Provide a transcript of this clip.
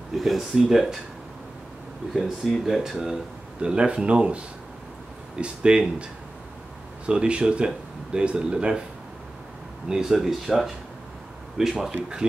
You can see that the left nose is stained. So this shows that there is a left nasal discharge, which must be cleaned.